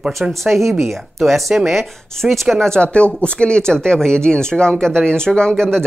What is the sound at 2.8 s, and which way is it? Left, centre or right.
Speech, left.